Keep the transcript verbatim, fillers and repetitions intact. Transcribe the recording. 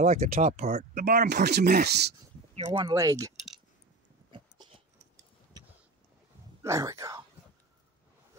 I like the top part. The bottom part's a mess. Your one leg. There we go.